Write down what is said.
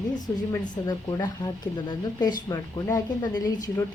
ಸೂಜಿ ಮೆಣಸನ್ನು ಕೂಡ ಹಾಕಿ ನಾನು ಪೇಸ್ಟ್ ಮಾಡಿಕೊಂಡೆ. ಹಾಗೆ ನಾನಿಲ್ಲಿ ಚಿರೋಟಿ.